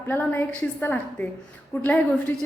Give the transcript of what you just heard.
आपल्याला ना एक शिस्त लागते कुठल्याही गोष्टीची.